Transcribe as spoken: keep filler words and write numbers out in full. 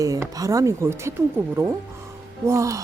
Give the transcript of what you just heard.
바람이 거의 태풍급으로. 와.